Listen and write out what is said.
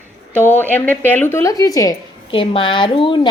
તો એમને પહેલું તો લખ્યું છે કે મારું.